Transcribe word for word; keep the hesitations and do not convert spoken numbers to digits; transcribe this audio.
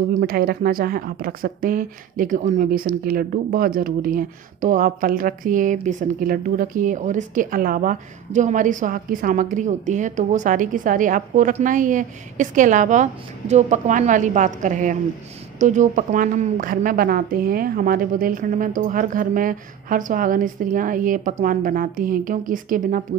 भी मिठाई रखना चाहें आप रख सकते हैं, लेकिन उनमें बेसन के लड्डू बहुत ज़रूरी हैं। तो आप फल रखिए, बेसन के लड्डू रखिए और इसके अलावा जो हमारी सुहाग की सामग्री होती है तो वो सारी की सारी आपको रखना ही है। इसके अलावा जो पकवान वाली बात करें हम, तो जो पकवान हम घर में बनाते हैं, हमारे बुंदेलखंड में तो हर घर में हर सुहागन स्त्रियाँ ये पकवान बनाती हैं, क्योंकि इसके बिना पूजा।